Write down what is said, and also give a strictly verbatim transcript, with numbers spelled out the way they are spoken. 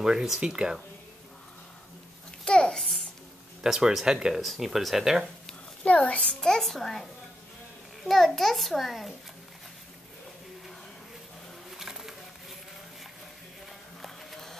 Where do his feet go? This. That's where his head goes. You put his head there? No, it's this one. No, this one.